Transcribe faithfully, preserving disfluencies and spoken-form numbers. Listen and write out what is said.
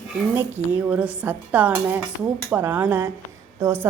இன்றைக்கி ஒரு சத்தான சூப்பரான தோசை.